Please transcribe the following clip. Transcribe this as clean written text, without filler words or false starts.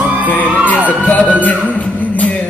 Something is a bubbling.